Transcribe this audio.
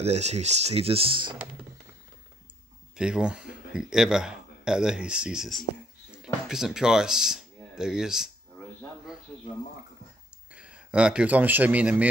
There who sees this. People, whoever out there who sees this. Present price, there he is. The resemblance is remarkable. Alright, people, time to show me in the mirror.